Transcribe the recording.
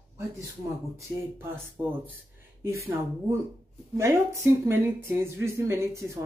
Why this woman go tear passport? If na who, I don't think many things, reason many things.